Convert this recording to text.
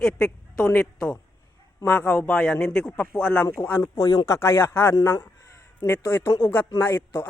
Epekto nito, mga kaubayan. Hindi ko pa po alam kung ano po yung kakayahan ng nito, itong ugat na ito.